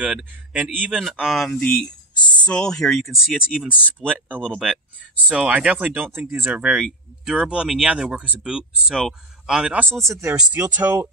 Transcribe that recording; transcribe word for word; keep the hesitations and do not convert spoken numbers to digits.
Good. And even on the sole here, you can see it's even split a little bit. So I definitely don't think these are very durable. I mean, yeah, they work as a boot. So um, it also looks that they're steel toe.